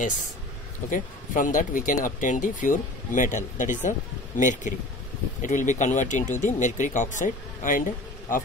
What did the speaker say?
S. Okay, from that we can obtain the pure metal, that is the mercury. It will be converted into the mercuric oxide, and